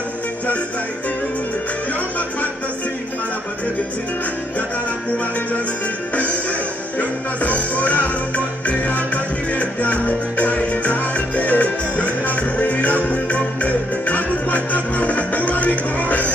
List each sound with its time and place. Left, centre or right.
6.1 s music: left